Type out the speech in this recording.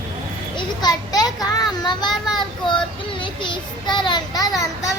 ఇది కట్టాక అమ్మవారు వారి కోరికల్ని తీస్తారంట. అదంతా.